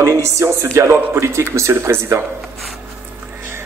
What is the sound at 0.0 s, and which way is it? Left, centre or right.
Speech, right.